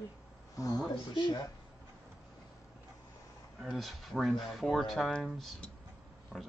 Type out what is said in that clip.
What is he? Artist ran 4 times. Where is it?